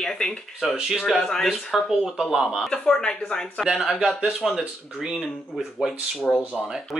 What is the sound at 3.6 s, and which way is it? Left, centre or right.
Speech, centre.